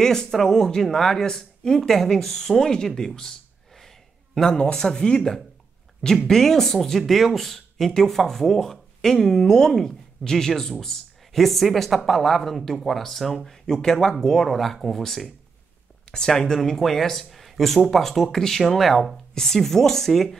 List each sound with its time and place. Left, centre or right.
0.0 s speech: centre
3.2 s a sound: centre
4.4 s speech: left
6.2 s speech: centre
16.1 s speech: centre